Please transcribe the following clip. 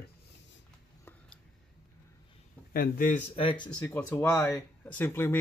And this x is equal to y simply